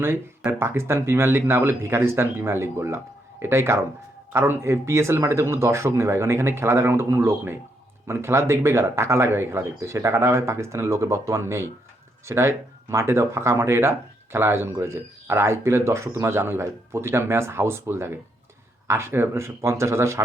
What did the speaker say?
Pakistan premier league না বলে ভিখারিস্তান premier league বললাম, এটাই কারণ। কারণ পিএসএল মাটিতে কোনো দর্শক নেই ভাই, কারণ এখানে খেলা দেখার মতো কোনো লোক নেই। মানে খেলা দেখবে কারা, টাকা লাগে ভাই খেলা দেখতে, সে টাকাটা ভাই পাকিস্তানের লোকের বর্তমান নেই। সেটাই মাঠে দাও, ফাঁকা মাঠে এরা খেলা আয়োজন করেছে। আর আইপিএলের দর্শক তোমরা জানোই ভাই, প্রতিটা ম্যাচ হাউসফুল থাকে, 50,000।